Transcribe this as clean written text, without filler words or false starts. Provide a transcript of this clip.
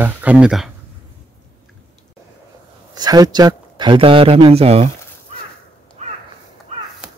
갑니다. 살짝 달달하면서.